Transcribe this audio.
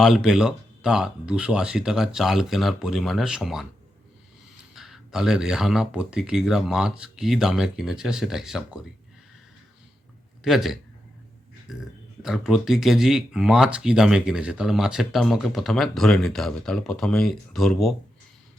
চাল পেল তা 280 টাকা চাল কেনার পরিমাণের সমান। তাহলে রেহানা প্রতি কিগ্রা মাছ কী দামে কিনেছে সেটা হিসাব করি, ঠিক আছে? তাহলে প্রতি কেজি মাছ কী দামে কিনেছে, তাহলে মাছেরটা আমাকে প্রথমে ধরে নিতে হবে। তাহলে প্রথমেই ধরবো।